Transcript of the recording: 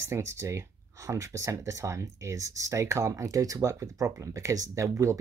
Thing to do 100% of the time is stay calm and go to work with the problem, because there will be